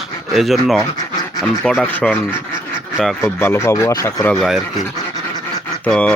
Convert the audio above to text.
এই জন্য আমি প্রোডাকশনটা খুব ভালো পাবো আশা করা যায় আর কি। তো।